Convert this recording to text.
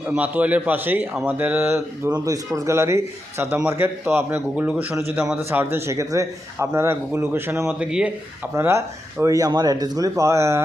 মাতুয়াইলের পাশেই আমাদের দুরন্ত sports gallery, Saddam market. তো আপনি গুগল লোকেশনে যদি আমাদের সার্চ দেন, সেক্ষেত্রে আপনারা গুগল লোকেশনের মধ্যে গিয়ে আপনারা ওই আমার অ্যাড্রেসগুলি।